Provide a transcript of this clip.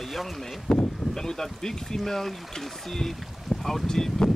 Young male. And with that big female, you can see how deep.